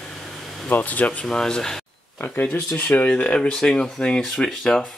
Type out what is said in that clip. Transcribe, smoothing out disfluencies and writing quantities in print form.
Voltage optimizer. Okay, just to show you that every single thing is switched off.